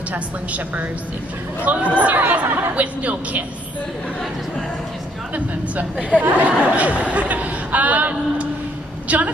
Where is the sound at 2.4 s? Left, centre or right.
Right.